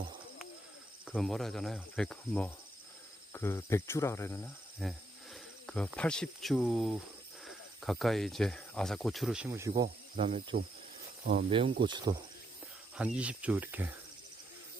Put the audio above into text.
그 뭐라 하잖아요. 그 백주라 그래야 되나? 예. 그 80주 가까이 이제 아삭고추를 심으시고, 그 다음에 좀 매운 고추도 한 20주 이렇게.